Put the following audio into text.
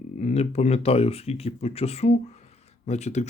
Не пам'ятаю, скільки по часу. Значить,